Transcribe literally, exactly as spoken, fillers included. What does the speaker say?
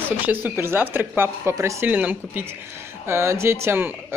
Вообще супер завтрак. Папу попросили нам купить э, детям.